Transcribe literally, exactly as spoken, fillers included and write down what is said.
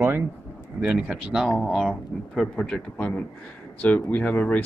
Deploying. The only catches now are per project deployment. So we have a very